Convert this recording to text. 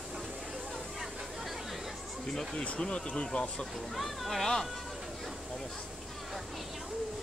Zien dat uw schoenen te goed vast zitten. Ah ja. Alles.